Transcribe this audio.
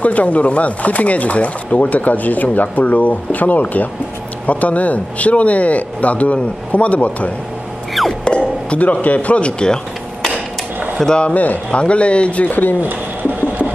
섞을 정도로만 휘핑해 주세요. 녹을 때까지 좀 약불로 켜 놓을게요. 버터는 실온에 놔둔 포마드 버터예요. 부드럽게 풀어줄게요. 그 다음에 앙글레이즈 크림.